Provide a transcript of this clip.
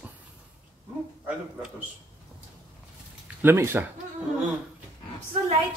I love lettuce. Lami siya. So light.